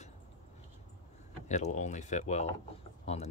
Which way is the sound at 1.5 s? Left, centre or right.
Left.